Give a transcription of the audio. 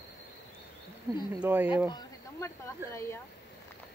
Lo llevo. Muerto va a estar allá.